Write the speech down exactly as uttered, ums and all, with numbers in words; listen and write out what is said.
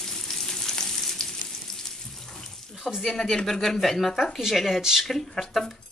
الخبز ديالنا ديال البرجر من بعد ما طاب كيجي على هذا الشكل رطب.